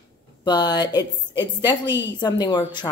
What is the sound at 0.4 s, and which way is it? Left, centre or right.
Speech, centre.